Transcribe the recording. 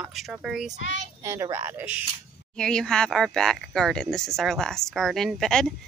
Strawberries and a radish. Here you have our back garden. This is our last garden bed.